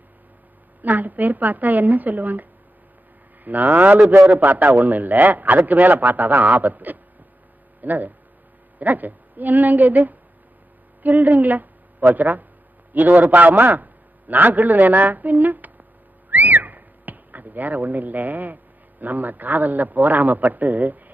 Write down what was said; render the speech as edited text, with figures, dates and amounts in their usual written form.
நாலு பேர் பார்த்தா என்ன சொல்லுவாங்க? நாலு பேரு பார்த்தா ஒண்ணு இல்ல, அதுக்கு மேல பார்த்தாதான் ஆபத்து. என்னது, என்னாச்சு? என்னங்க இது கிள்றீங்களா? போச்சுடா, இது ஒரு பாவமா? நான் கிள்ளுனேனா? பின்ன? அது வேற ஒண்ணு இல்ல, நம்ம காதல்ல போறாமப்பட்டு.